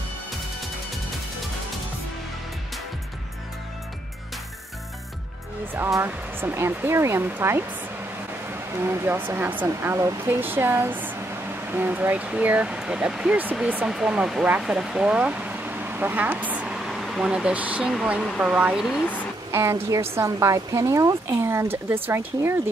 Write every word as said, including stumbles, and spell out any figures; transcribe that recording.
These are some anthurium types, and you also have some alocasias, and right here it appears to be some form of Rhaphidophora, perhaps one of the shingling varieties. And here's some biennials, and this right here, the